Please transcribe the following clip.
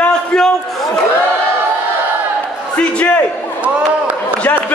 Jaspion! CJ! Jaspion.